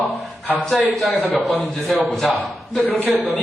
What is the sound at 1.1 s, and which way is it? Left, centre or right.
Speech, left.